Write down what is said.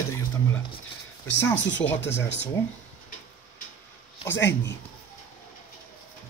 Ide írtam bele, hogy 126 000 szó, az ennyi.